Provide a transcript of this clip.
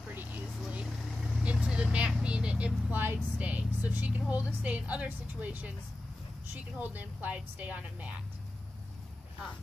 Pretty easily into the mat being an implied stay. So if she can hold a stay in other situations, she can hold an implied stay on a mat.